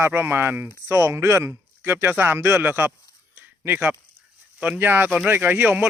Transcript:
ประมาณ2 เดือน เกือบจะ3 เดือนแล้วครับ นี่ครับ ต้นหญ้าต้นไรก็เหี่ยวหมด